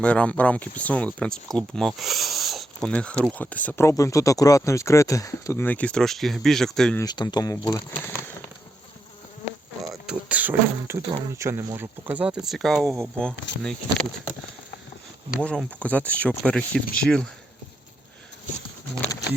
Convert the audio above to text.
Ми рамки підсунули, в принципі, клуб мав по них рухатися. Пробуємо тут акуратно відкрити. Тут вони якісь трошки більш активні, ніж там тому були. А тут що я вам тут вам нічого не можу показати цікавого, бо вони якісь тут. Можу вам показати, що перехід бджіл. Ось.